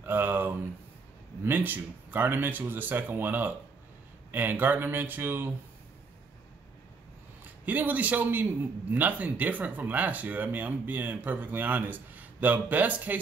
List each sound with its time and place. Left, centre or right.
0.0 s a sound: right
1.4 s speech: right
7.6 s speech: right